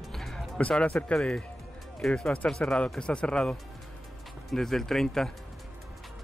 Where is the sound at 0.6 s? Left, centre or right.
Left.